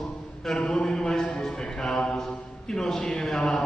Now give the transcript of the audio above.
perdone nuestros pecados y nos lleve a la